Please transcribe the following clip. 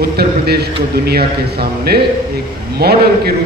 उत्तर प्रदेश को दुनिया के सामने एक मॉडल के रूप।